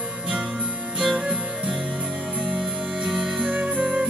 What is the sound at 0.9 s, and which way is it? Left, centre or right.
Music, right.